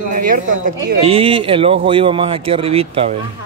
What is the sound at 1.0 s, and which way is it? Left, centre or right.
Speech, centre.